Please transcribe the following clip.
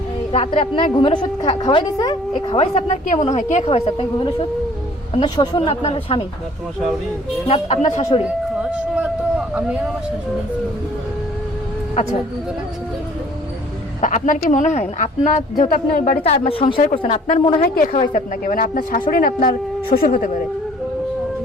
এই রাত্রে আপনার ঘুমের ওষুধ খাওয়াই দিছে, এই খাওয়াইছে আপনার কে মনে হয়? কে খাওয়াইছে আপনার ঘুমের ওষুধ? আপনার শ্বশুর না আপনার স্বামী না আপনার শাশুড়ি? খাওয়ার সময় তো আমি আর আমার শাশুড়ি ছিলাম। আচ্ছা, দুজন একসাথে। তা আপনার কি মনে হয়, মানে আপনার যেহেতু আপনি ওই বাড়িতে আপনার সংসার করছেন, আপনার মনে হয় কে খাওয়াইছে আপনাকে, মানে আপনার শাশুড়ি না আপনার শ্বশুর হতে পারে?